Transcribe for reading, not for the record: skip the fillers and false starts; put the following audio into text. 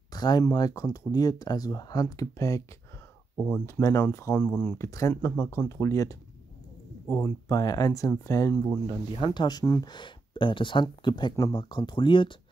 dreimal kontrolliert, also Handgepäck und Männer und Frauen wurden getrennt nochmal kontrolliert. Und bei einzelnen Fällen wurden dann die Handtaschen, das Handgepäck nochmal kontrolliert.